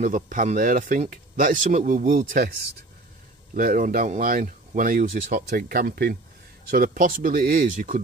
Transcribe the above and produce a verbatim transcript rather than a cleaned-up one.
Another pan there, I think. That is something we will test later on down the line when I use this hot tent camping. So the possibility is you could